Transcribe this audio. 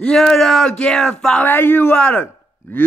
You don't give a fuck about you want it.